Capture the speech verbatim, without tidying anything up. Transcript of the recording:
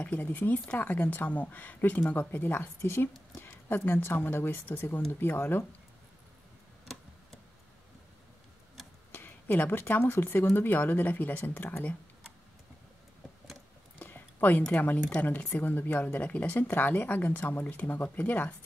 Fila di sinistra agganciamo l'ultima coppia di elastici, la sganciamo da questo secondo piolo e la portiamo sul secondo piolo della fila centrale. Poi entriamo all'interno del secondo piolo della fila centrale, agganciamo l'ultima coppia di elastici.